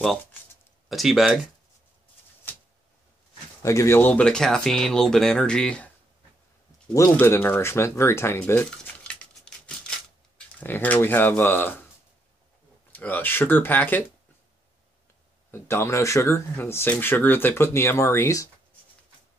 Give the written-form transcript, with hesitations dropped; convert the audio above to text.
Well, a tea bag. I give you a little bit of caffeine, a little bit of energy, a little bit of nourishment, very tiny bit. And here we have a sugar packet, a Domino sugar, the same sugar that they put in the MREs.